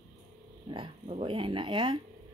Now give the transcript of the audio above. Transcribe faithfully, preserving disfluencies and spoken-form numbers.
Nah, bobok yang enak ya.